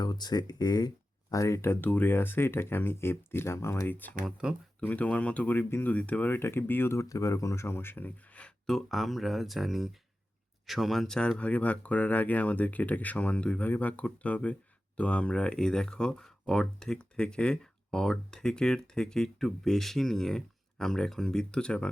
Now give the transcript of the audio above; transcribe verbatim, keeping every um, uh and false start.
হচ্ছে এ, আর এটা দূরে আছে, এটাকে আমি এফ দিলাম আমার ইচ্ছা মতো। তুমি তোমার মতো করে বিন্দু দিতে পারো, এটাকে বিও ধরতে পারো, কোনো সমস্যা নেই। তো আমরা জানি সমান চার ভাগে ভাগ করার আগে আমাদেরকে এটাকে সমান দুই ভাগে ভাগ করতে হবে। তো আমরা এই দেখো অর্ধেক থেকে অর্ধেকের থেকে একটু বেশি নিয়ে আমরা এখন বৃত্তচাপ।